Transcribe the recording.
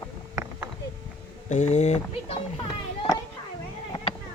ติด ไม่ต้องถ่ายเลย ถ่ายไว้อะไรนักหนา